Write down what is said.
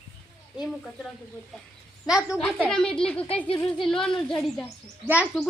એ હું કચરો તું ગોતતા. ના, તું ગોતા. કચરામાં એટલે કે કચરું છે, નોનું જડી જશે. જા તું.